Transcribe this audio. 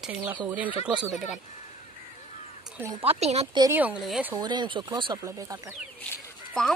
சரிங்களா? ஸோ ஒரே நிமிஷம் க்ளோஸில் போய் காட்டுறேன். நீங்கள் பார்த்தீங்கன்னா தெரியும் உங்களுக்கு. ஸோ ஒரே நிமிஷம் க்ளோஸ் அப்பில் போய் காட்டுறேன். பாம்பு.